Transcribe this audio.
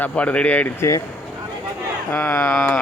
சாப்பாடு ரெடி ஆகிடுச்சு.